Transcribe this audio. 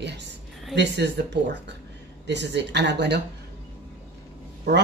Yes, this is the pork. This is it. And I'm going to